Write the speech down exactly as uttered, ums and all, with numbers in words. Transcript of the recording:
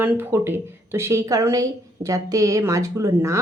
ফোটে, তো সেই কারণেই যাতে মাছগুলো না।